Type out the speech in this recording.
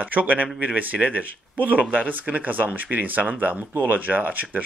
çok önemli bir vesiledir. Bu durumda rızkını kazanmış bir insanın da mutlu olacağı açıktır.